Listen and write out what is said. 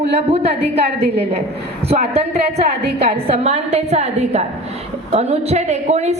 मूलभूत अधिकार दिलेले आहेत. स्वातंत्र्याचा अधिकार, समानतेचा अधिकार, अनुच्छेद 19.